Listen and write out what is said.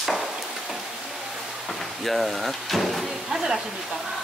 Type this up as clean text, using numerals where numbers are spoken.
야. 가져가십니까?